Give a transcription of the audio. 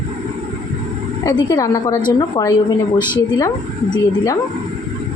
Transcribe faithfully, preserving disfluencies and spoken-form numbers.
এদিকে রান্না করার জন্য কড়াই ওভেনে বসিয়ে দিলাম, দিয়ে দিলাম।